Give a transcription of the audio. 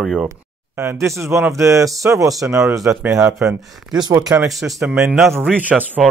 And this is one of the several scenarios that may happen. This volcanic system may not reach as far